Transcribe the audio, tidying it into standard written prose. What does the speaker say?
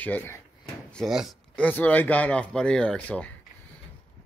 Shit. So that's what I got off Buddy Eric. So.